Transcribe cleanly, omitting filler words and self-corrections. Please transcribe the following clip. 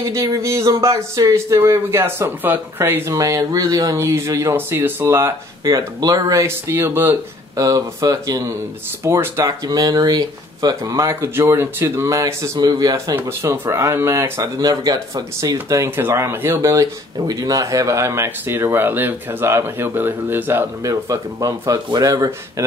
DVD reviews unboxing series. Today we got something fucking crazy, man. Really unusual. You don't see this a lot. We got the Bluray Steelbook of a fucking sports documentary. Fucking Michael Jordan to the max. This movie, I think, was filmed for IMAX. I never got to fucking see the thing because I'm a hillbilly, and we do not have an IMAX theater where I live because I'm a hillbilly who lives out in the middle of fucking bumfuck whatever. And